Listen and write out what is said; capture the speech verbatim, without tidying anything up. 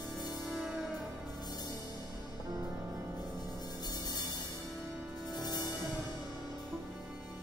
(no speech)